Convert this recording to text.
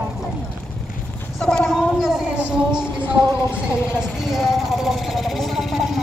Sa panahon nga si Jesus misaulog sa Eukaristiya atong sa katapusang.